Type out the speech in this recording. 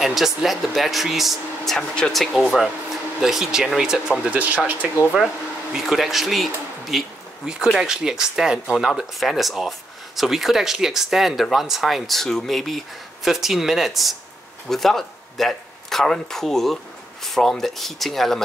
And just let the battery's temperature take over, the heat generated from the discharge take over, we could actually extend, oh, now the fan is off. So we could actually extend the runtime to maybe 15 minutes without that current pull from that heating element.